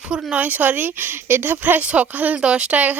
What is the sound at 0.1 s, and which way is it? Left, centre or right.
A woman's voice, centre.